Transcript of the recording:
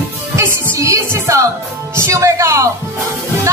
一时时失算，想袂到。